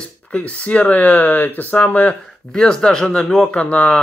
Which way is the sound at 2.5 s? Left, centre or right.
Centre.